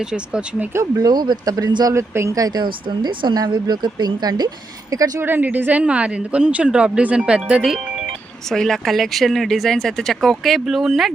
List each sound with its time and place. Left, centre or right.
0.1 s speech: centre
0.9 s speech: right
1.9 s speech: right
2.6 s speech: right
3.3 s speech: right
4.9 s speech: right
5.2 s speech: right
8.4 s speech: centre